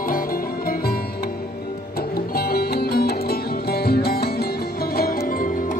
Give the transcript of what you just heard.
(no speech)